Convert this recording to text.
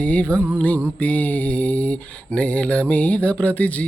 జీవం నింపి నేల మీద ప్రతి.